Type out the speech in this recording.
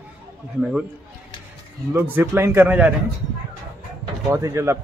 ये मेहुल। हम लोग जिप लाइन करने जा रहे हैं, बहुत ही जल्द।